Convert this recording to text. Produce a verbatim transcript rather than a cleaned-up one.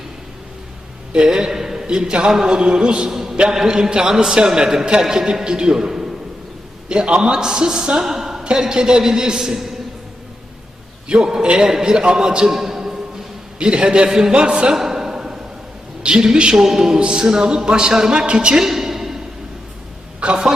E, imtihan oluyoruz, ben bu imtihanı sevmedim, terk edip gidiyorum. E amaçsızsan terk edebilirsin. Yok, eğer bir amacın, bir hedefin varsa girmiş olduğun sınavı başarmak için kafa